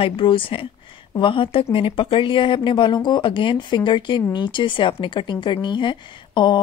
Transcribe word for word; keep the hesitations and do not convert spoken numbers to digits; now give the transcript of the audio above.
Eyebrows हैं वहाँ तक मैंने पकड़ लिया है अपने बालों को। अगेन फिंगर के नीचे से आपने कटिंग करनी है और।